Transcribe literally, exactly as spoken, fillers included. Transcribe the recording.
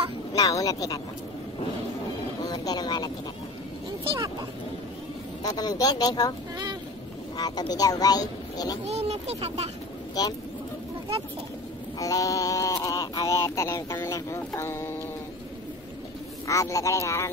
ના, હું નથી ખાતો. હું મુર્ગાનું માં નથી ખાતો. નથી ખાતા? તો તમે બે જ ભાઈ ખાઓ. હા, તો બીજા ઉભા એને એ નથી ખાતા. કેમ? ભગત છે. એટલે હવે તને તમને હું કહું, આગ લગાડીને આરામ.